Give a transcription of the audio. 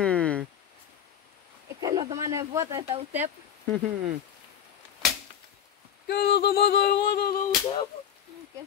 Es que no toman foto está usted. ¿Qué no tomando foto está usted? Qué